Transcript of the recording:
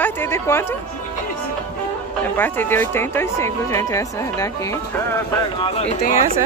Partir de quanto? A partir de 85, gente, essas daqui. E tem essa.